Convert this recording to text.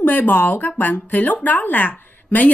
Mê bộ các bạn. Thì lúc đó là mẹ.